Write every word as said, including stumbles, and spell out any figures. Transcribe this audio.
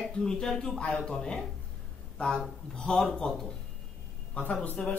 এক metre cube আয়তনে তার ভর কত? কথা বুঝতে পারছো?